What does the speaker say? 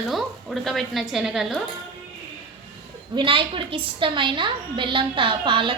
ఉడకబెట్టిన శనగలు, వినాయకుడికి ఇష్టమైన బెల్లం పాల.